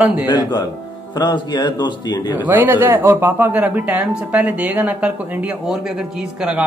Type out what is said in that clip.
दे रहा है। बिल्कुल, फ्रांस की है दोस्ती इंडिया के साथ। वही ना तो है। और पापा अगर अभी टाइम से पहले देगा ना, कल को इंडिया और भी अगर चीज।